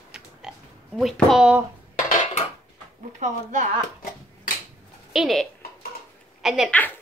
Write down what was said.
We pour that in it, and then after.